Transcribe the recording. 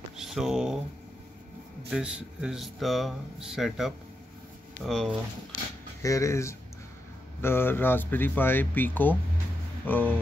So this is the setup. Here is the Raspberry Pi Pico.